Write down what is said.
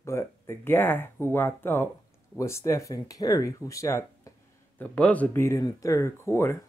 But the guy who I thought was Stephen Curry, who shot the buzzer beater in the third quarter.